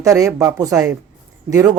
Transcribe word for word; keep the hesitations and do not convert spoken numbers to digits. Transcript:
Mhatare Bapusaheb Dhiru.